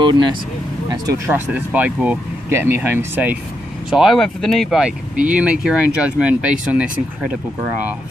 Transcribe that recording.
Wilderness and still trust that this bike will get me home safe. So I went for the new bike, but you make your own judgment based on this incredible graph.